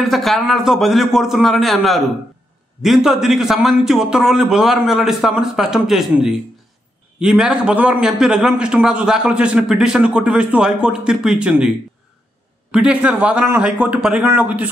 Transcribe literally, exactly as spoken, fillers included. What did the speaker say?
కారణాలతో బదిలీ కోరుతున్నారని అన్నారు. దీంతో దీనికి సంబంధించి ఉత్తర్వుల్ని బుధవారం వెల్లడిస్తామని స్పష్టం చేసింది. ఈ మేరకు బుధవారం ఎంపీ రఘురామకృష్ణంరాజు దాఖలు చేసిన పిటిషన్ను కొట్టివేస్తూ హైకోర్టు తీర్పు ఇచ్చింది. పిటిషనర్ వాదనలను హైకోర్టు పరిగణనలోకి తీసుకు.